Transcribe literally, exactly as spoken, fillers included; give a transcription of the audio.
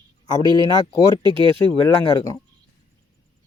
அப்படி இல்லைன்னா court case வில்லங்க இருக்கும்.